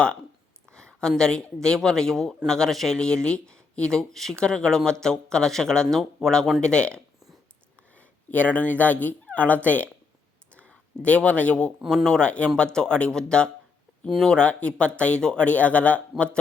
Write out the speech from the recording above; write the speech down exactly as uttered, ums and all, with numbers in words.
ಅಂದರೆ ದೇವಾಲಯವು ನಗರ ಶೈಲಿಯಲ್ಲಿ ಇದು ಶಿಖರಗಳು ಮತ್ತು ಕಲಶಗಳನ್ನು ಒಳಗೊಂಡಿದೆ. ಎರಡನೇದಾಗಿ ಅಳತೆ. ದೇವಾಲಯವು ಮುನ್ನೂರ ಎಂಬತ್ತು ಅಡಿ ಉದ್ದ, ಇನ್ನೂರ ಇಪ್ಪತ್ತೈದು ಅಡಿ ಅಗಲ ಮತ್ತು.